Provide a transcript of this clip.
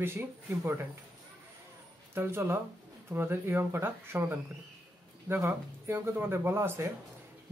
বেশি ইম্পর্ট্যান্ট। তাহলে চলো তোমাদের এই অঙ্কটা সমাধান করি। দেখো, এই অঙ্ক তোমাদের বলা আছে।